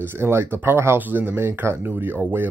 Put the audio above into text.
And like the powerhouses in the main continuity are way